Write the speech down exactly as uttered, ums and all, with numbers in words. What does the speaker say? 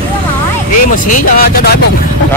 Đi một xí cho cho đói bụng.